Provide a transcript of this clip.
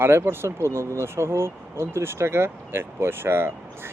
2.5% প্রণোদনা সহ 29 টাকা 1 পয়সা।